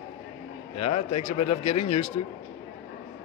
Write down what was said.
Yeah, it takes a bit of getting used to.